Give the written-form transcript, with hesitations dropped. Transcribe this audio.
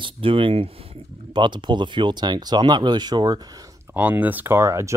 About to pull the fuel tank, so I'm not really sure on this car.